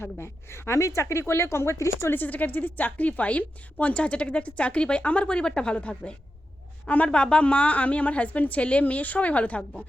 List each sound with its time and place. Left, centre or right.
0.0 s a woman's voice: left
2.1 s a woman's voice: left